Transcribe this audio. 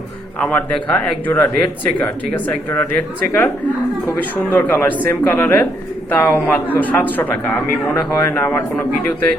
আমার দেখা এক জোড়া রেড চেকার, ঠিক আছে, এক জোড়া রেড চেকার, খুবই সুন্দর কালার, সেম কালারের, তাও মাত্র 700 টাকা। আমি মনে হয় না আমার কোনো ভিডিওতে।